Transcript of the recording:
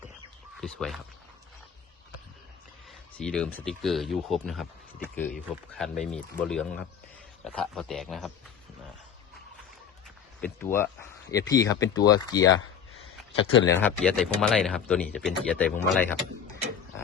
สวยๆครับ สีเดิมสติกเกอร์อยู่ครบนะครับ สติกเกอร์อยู่ครบคันใบมีดบ่เหลืองครับ กระทะบ่แตกนะครับ เป็นตัว SP ครับ เป็นตัวเกียร์ shuttle เลยนะครับ เกียร์ไต่พวงมาลัยนะครับ ตัวนี้จะเป็นเกียร์ไต่พวงมาลัยครับ